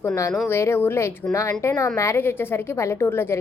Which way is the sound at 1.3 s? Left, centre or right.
Left.